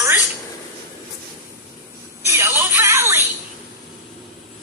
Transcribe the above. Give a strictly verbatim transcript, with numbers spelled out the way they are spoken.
Yellow Valley.